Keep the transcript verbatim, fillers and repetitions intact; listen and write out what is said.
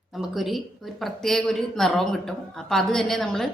നമുക്കൊരു ഒരു പ്രത്യേക ഒരു നിറവും കിട്ടും. അപ്പോൾ അത് തന്നെ നമ്മൾ.